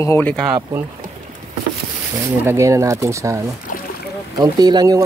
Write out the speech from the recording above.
Huli kahapon. Ayan, nilagay na natin sa ano. Kaunti lang yung